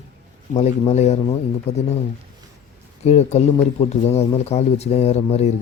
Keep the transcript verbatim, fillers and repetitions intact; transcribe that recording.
மலைக்கு மேலே ஏறணும். இங்கே பார்த்தீங்கன்னா கீழே கல் மாதிரி போட்டிருக்காங்க. அது மேலே கால் வச்சு தான் ஏற மாதிரி இருக்குது.